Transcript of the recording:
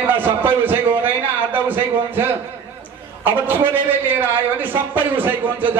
सबै उसैको हुँदैन, आधा उसैको हुन्छ। अब चोरेर लिएर आयो भने सबै उसैको हुन्छ।